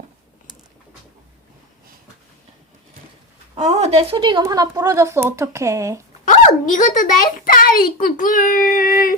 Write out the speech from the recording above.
아, 내 수리검 하나 부러졌어. 어떡해. 어, 이것도 나의 스타일이 꿀꿀.